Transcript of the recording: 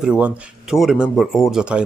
Everyone to remember all the time.